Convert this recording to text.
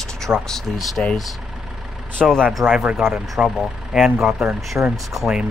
Trucks these days. So that driver got in trouble and got their insurance claim.